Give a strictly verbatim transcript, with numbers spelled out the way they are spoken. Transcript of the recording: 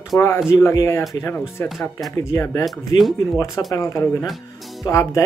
थोड़ा अजीब लगेगा या फिर, है ना। उससे अच्छा आप क्या कीजिए, आप direct view in WhatsApp panel करोगे ना तो आप।